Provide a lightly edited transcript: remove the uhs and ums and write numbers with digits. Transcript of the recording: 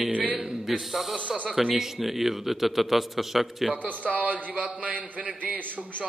Бесконечны, и это Татастха Шакти.